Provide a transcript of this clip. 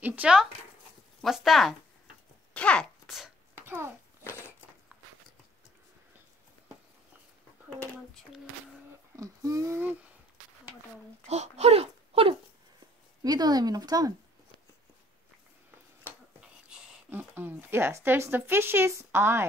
있죠? What's that? Cat. Cat. Hurry up, hurry up. We don't have enough time. Yes, there's the fish's eye.